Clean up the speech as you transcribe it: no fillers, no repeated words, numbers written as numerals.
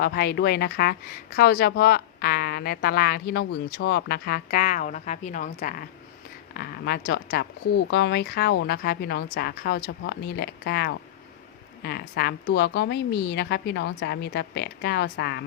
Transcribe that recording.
อภัยด้วยนะคะ เข้าเฉพาะ ในตารางที่น้องหวึงชอบนะคะ9นะคะ พี่น้องจ๋า มาเจาะจับคู่ก็ไม่เข้านะคะ พี่น้องจ๋าเข้าเฉพาะนี่แหละ9 3ตัวก็ไม่มีนะคะ พี่น้องจ๋ามีแต่8 9 3